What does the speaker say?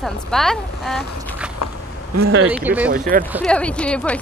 Tønsberg. Ikke bli påkjørt. Prøv ikke bli påkjørt.